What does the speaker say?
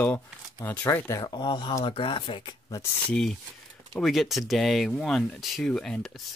Well, that's right, they're all holographic. Let's see what we get today. 1, 2, and